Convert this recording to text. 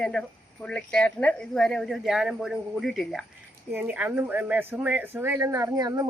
എന്റെ പുള്ളിച്ചേട്ടന് ഇതുവരെ ഒരു ധ്യാനം പോലും കൂടിയിട്ടില്ല. അന്ന് സുഖമില്ലെന്ന് അറിഞ്ഞ് അന്ന്.